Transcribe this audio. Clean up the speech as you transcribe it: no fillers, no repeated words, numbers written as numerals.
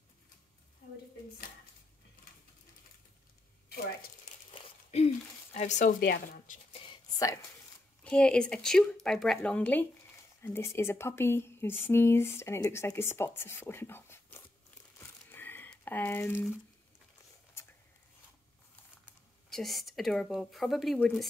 I would have been sad. All right, I've solved the avalanche. So here is Achoo by Brett Longley, and this is a puppy who sneezed and it looks like his spots have fallen off. Just adorable. Probably wouldn't